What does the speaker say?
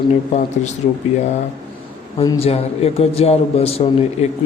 35 રૂપિયા. અંજાર 1221.